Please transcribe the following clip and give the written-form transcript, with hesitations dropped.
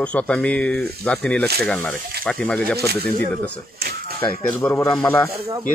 स्वतः मी जातीने लक्ष घालणार आहे, पाठीमागे ज्या पद्धतीने दिलं तसं काय. त्याचबरोबर आम्हाला.